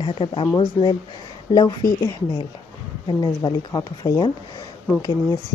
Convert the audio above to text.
هتبقى مذنب لو في إهمال. بالنسبة ليك عاطفيا ممكن.